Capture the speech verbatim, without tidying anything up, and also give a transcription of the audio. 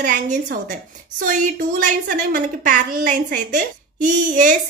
Angles అవుతాయి. So ఈ two lines అనేవి మనకి ప్యారలల్ లైన్స్ అయితే ఈ ఏసీ.